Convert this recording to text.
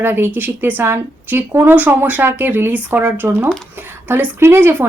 reiki শিখতে চান যে কোনো সমস্যাকে রিলিজ করার জন্য, তাহলে স্ক্রিনে যে ফোন